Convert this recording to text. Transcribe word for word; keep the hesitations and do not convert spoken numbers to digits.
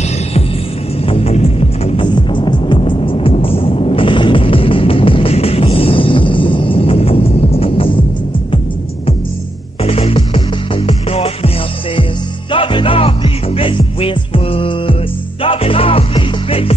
North Memphis, Dogging all these bitches. Westwood, Dogging all these bitches.